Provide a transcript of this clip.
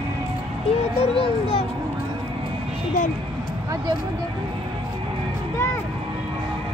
ये इधर चलता है, इधर। देखो देखो इधर।